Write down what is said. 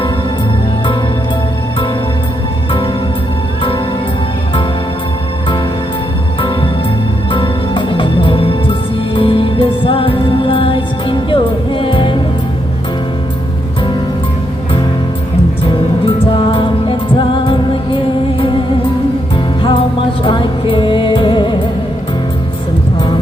I long to see the sunlight in your hair and tell you time and time again how much I care. Sometimes.